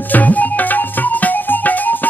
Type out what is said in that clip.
(no speech)